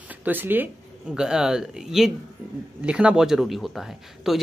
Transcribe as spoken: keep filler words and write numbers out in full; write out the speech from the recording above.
तो इसलिए ये लिखना बहुत ज़रूरी होता है। तो।